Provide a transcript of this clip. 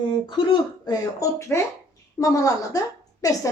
Kuru ot ve mamalarla da beslenme.